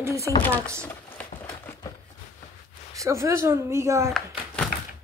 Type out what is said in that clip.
Do the same packs. So for this one, we got.